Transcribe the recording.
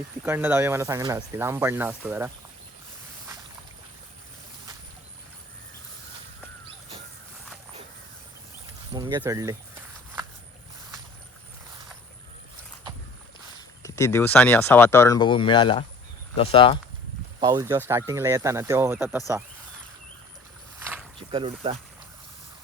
तिकडनं जाऊया मला सांगणार असते, लांब पडणार असतो जरा. मुंगे चढले. किती दिवसांनी असा वातावरण बघून मिळाला. जसा पाऊस जेव्हा स्टार्टिंगला येता ना तेव्हा होता तसा. चिखल उडता.